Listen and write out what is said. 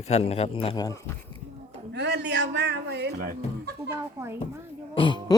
ท่านนะครับหน้างาน เออเลียวมากเลย อะไร ผู้บ่าวข่อยมากอยู่